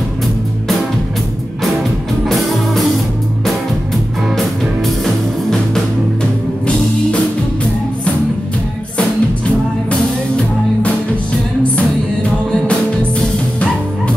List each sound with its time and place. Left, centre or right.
8.9 s music: centre